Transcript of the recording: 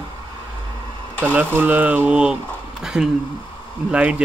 Colourful वो light.